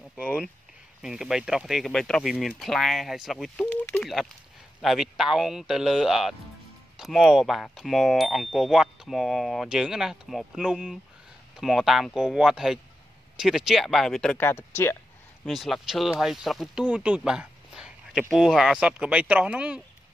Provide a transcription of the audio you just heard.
បងប្អូន មានក្របីត្រោះទេ ក្របីត្រោះវាមានផ្លែ ហើយស្លឹកវាទូចទូចល្អិត ដែលវាតោងទៅលើថ្ម បាទ ថ្មអង្គរវត្ត ថ្មយើងណា ថ្មភ្នំ ថ្មតាមអង្គរវត្ត ហើយធាតុត្រជាក់ បាទ វាត្រូវការត្រជាក់ មានស្លឹកឈើ ហើយស្លឹកវាទូចទូច បាទ។ ចំពោះឱសថក្របីត្រោះហ្នឹង។